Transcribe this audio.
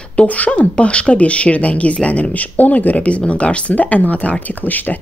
Dovşan başqa bir şirdən gizlənirmiş. Ona görə biz bunun qarşısında another article işlətdik.